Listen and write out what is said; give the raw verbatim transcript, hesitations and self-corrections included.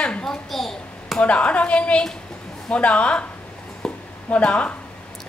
Màu đỏ đâu Henry? Màu đỏ. Màu đỏ.